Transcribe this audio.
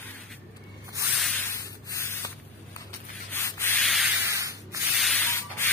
(no speech)